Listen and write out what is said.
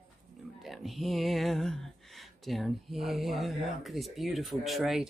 Down here, down here. Look at this beautiful tray.